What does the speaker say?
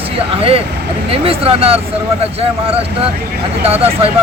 आहे आणि नेहमीच राहणार. सर्वांना जय महाराष्ट्र आणि दादासाहेब.